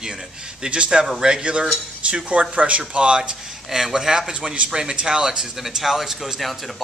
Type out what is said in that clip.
Unit. They just have a regular 2-quart pressure pot, and what happens when you spray Metallix is the Metallix goes down to the